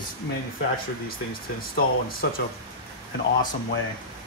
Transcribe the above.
Manufactured these things to install in such an awesome way.